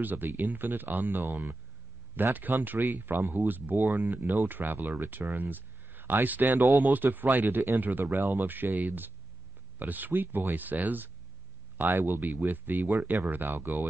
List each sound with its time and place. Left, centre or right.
0.0 s speech: right